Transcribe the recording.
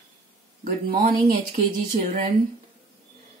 Good morning, HKG children.